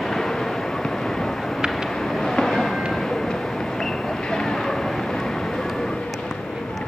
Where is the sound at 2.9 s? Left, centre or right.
Centre.